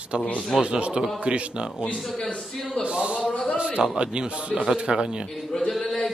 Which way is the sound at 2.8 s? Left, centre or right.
Right.